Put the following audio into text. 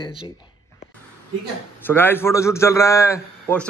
जी। ठीक है। So guys photoshoot चल रहा है, पोस्टर।